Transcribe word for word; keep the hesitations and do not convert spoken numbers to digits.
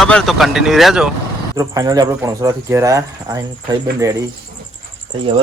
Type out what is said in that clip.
બરાબર, તો કન્ટિન્યુ રહેજો મિત્રો. ફાઇનલી આપણે પણસોરાથી ઘેર આવ્યા, આઈને ખાઈ બેન રેડી થઈ ગયા.